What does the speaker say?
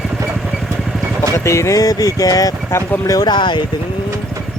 ปกตินี้พี่แกทำความเร็วได้ถึง